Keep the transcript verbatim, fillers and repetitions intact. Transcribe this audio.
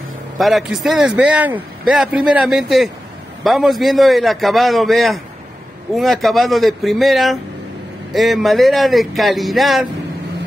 Para que ustedes vean, vea primeramente, vamos viendo el acabado, vea, un acabado de primera, eh, madera de calidad.